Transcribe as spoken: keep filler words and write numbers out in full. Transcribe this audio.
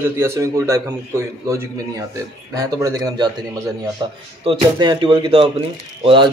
होती है swimming pool type, हम कोई लॉजिक में नहीं आते हैं तो बड़े, लेकिन हम जाते नहीं, मज़ा नहीं आता। तो चलते हैं ट्यूबवेल की तरफ अपनी। और आज।